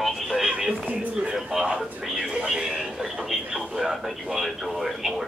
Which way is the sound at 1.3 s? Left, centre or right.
Centre.